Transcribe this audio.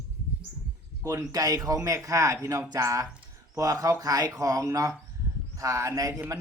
กลไกของแม่ค้าพี่น้องจ๋า เพราะว่าเขาขายของเนาะ ถ้าอันไหนที่มัน